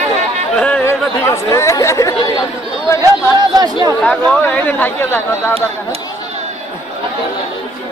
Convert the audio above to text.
ঠিক আছে।